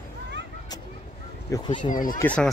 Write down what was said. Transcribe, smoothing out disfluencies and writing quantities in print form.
यो खुसी मैले केसँग।